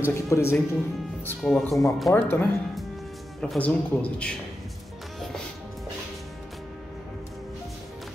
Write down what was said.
Aqui, por exemplo, você coloca uma porta, né, para fazer um closet.